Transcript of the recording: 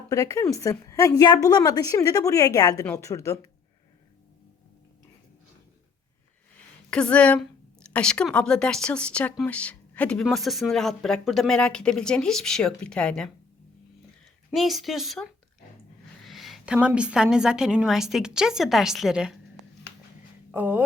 Bırakır mısın? Heh, yer bulamadın, şimdi de buraya geldin oturdun. Kızım, aşkım abla ders çalışacakmış. Hadi bir masasını rahat bırak. Burada merak edebileceğin hiçbir şey yok bir tanem. Ne istiyorsun? Tamam, biz seninle zaten üniversiteye gideceğiz ya derslere. Oo.